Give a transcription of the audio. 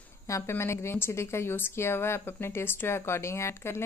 यहाँ पे मैंने ग्रीन चिली का यूज़ किया हुआ है, आप अपने टेस्ट के अकॉर्डिंग ऐड कर लें।